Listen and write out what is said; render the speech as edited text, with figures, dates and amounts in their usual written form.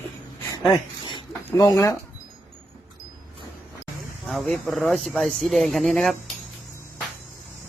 เฮ้ย งงแล้ว เอาเวฟ110 i สีแดงคันนี้นะครับ